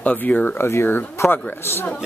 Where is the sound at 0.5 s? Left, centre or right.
Left.